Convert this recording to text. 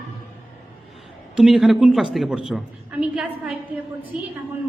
তুমি এখানে কোন ক্লাস থেকে পড়ছো? আমি ক্লাস 5 থেকে পড়ছি এখন।